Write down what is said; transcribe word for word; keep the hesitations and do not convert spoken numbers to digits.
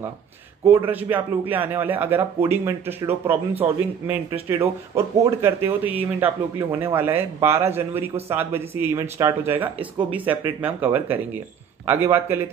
Code rush भी आप लोगों के लिए आने वाला है। अगर आप कोडिंग में इंटरेस्टेड हो, प्रॉब्लम सॉल्विंग में इंटरेस्टेड हो और कोड करते हो तो ये इवेंट आप लोगों के लिए होने वाला है। बारह जनवरी को सात बजे से ये इवेंट स्टार्ट हो जाएगा। इसको भी सेपरेट में हम कवर करेंगे। आगे बात कर लेते हैं।